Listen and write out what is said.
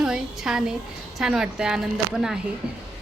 होय, छान आहे, छान वाटतंय, आनंद पण आहे.